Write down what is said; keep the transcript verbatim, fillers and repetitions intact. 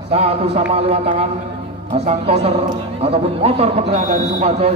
Satu sama lewat tangan Pasang toser ataupun motor penggerak dari Suparjo.